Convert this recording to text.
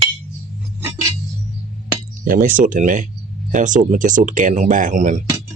ยังไม่สุดเห็นไหมถ้าสุดมันจะสุดแกนของบ่าของมัน